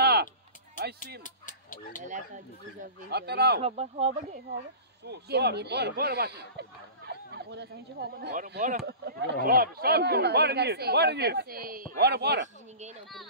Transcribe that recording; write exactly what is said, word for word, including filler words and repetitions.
Lá em cima. Ela é aquela de blusa verde. Lateral. Rouba, rouba, gay, rouba. Sobe, bora, bora, Marquinhos. Bora, a gente rouba, né? Bora, bora. Sobe, sobe, bora, Nito, bora, Nito. Bora, bora. De ninguém não, por